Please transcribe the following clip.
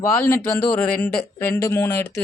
Walnut வந்து ஒரு 2 3 எடுத்து.